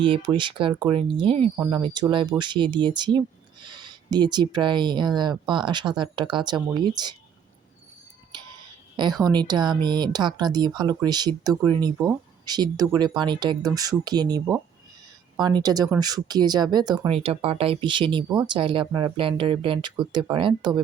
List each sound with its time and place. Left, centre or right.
0.0 s speech: right
1.5 s speech: centre
9.2 s speech: centre